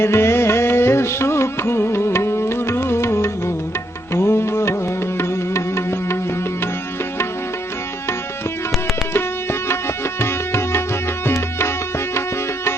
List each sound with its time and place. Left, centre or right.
0.0 s music: left
9.1 s music: left